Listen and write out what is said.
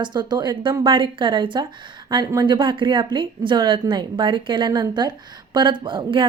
असतो तो एकदम बारीक करायचा आणि म्हणजे भाकरी आपली जळत नाही. बारीक केल्यानंतर परत गॅस.